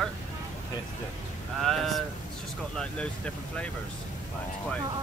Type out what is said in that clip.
Tastes good. It's just got like loads of different flavors. Like, it's quite.